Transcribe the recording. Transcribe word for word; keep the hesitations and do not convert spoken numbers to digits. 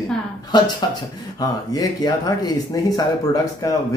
हाँ। अच्छा अच्छा, हाँ, ये किया था कि इसने ही सारे प्रोडक्ट्स का।